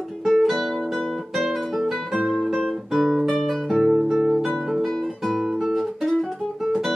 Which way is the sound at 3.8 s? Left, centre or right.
Centre.